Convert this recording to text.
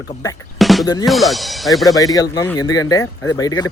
Welcome back to the new vlog. ఇప్పుడే బయటికి వెళ్తున్నాం, ఎందుకంటే అదే బయటకంటే.